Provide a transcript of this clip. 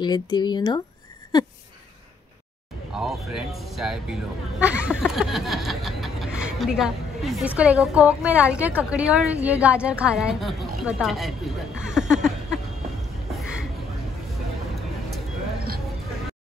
लेती हूँ, you know. आओ फ्रेंड्स चाय पी लो। दिखा इसको, देखो कोक में डाल के ककड़ी और ये गाजर खा रहा है, बताओ।